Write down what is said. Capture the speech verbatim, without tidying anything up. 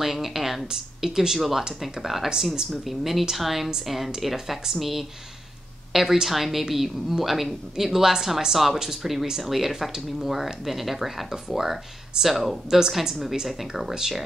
And it gives you a lot to think about. I've seen this movie many times and it affects me every time, maybe more. I mean, the last time I saw it, which was pretty recently, it affected me more than it ever had before. So those kinds of movies I think are worth sharing.